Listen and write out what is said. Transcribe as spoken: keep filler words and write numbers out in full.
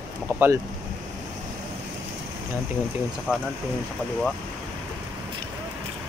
Makapal. Yan, tingin-tingin sa kanan, tingin sa kaliwa.